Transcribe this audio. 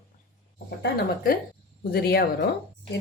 அப்போ தான் நமக்கு உதிரியாக வரும்.